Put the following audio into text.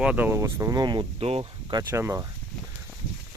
Падало в основному до качана.